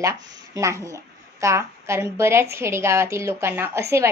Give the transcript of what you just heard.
नाही आहे. का? कारण बऱ्याच खेडेगावातील लोकांना असे.